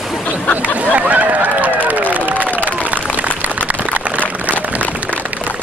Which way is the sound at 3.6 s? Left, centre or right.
Right.